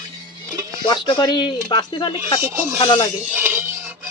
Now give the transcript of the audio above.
কষ্ট করে বাঁচতে পারলে খাতে খুব ভালো লাগে।